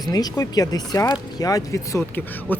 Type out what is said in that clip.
Знижкою 55%.